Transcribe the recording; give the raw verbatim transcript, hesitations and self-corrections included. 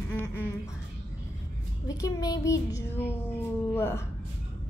Mm-mm. We can maybe do. Uh,